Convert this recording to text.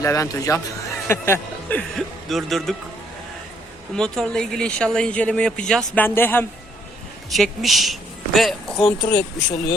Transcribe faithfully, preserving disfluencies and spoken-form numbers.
Levent hocam. Durdurduk. Bu motorla ilgili inşallah inceleme yapacağız. Ben de hem çekmiş ve kontrol etmiş oluyorum.